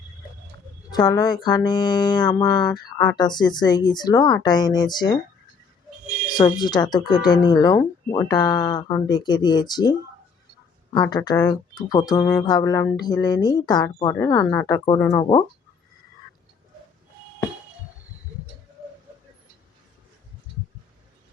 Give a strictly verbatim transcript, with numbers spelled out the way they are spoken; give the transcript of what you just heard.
চলো, এখানে আমার আটা শেষ হয়ে গিয়েছিলো, আটা এনেছে। সবজিটা তো কেটে নিলাম, ওটা এখন রেখে দিয়েছি। আটাটা একটু প্রথমে ভাবলাম ঢেলে নিই, তারপরে রান্নাটা করে নেব।